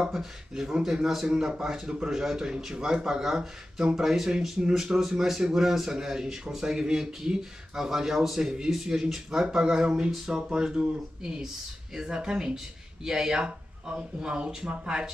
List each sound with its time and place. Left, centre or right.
0.0 s speech: centre